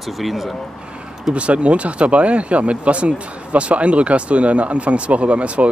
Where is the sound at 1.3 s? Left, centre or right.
Right.